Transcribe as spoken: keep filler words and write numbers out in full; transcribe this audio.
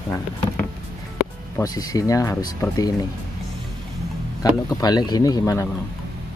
Nah, posisinya harus seperti ini. Kalau kebalik gini gimana, Bang?